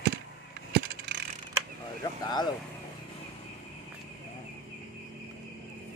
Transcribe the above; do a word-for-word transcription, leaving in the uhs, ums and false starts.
Rồi, rất đã luôn.